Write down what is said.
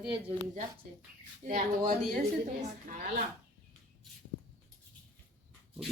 দিয়ে জড়িয়ে যাচ্ছে। রোয়া দিয়েছে তোমার। ছাড়ালাম।